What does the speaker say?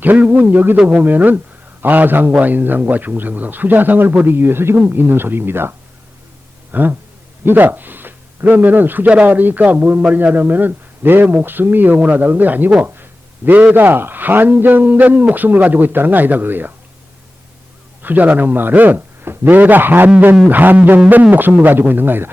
결국은 여기도 보면은 아상과 인상과 중생상, 수자상을 버리기 위해서 지금 있는 소리입니다. 어? 그러니까 그러면은 수자라니까 뭔 말이냐면은 내 목숨이 영원하다는 게 아니고 내가 한정된 목숨을 가지고 있다는 게 아니다 그거예요. 수자라는 말은 내가 한정된 목숨을 가지고 있는 거 아니다.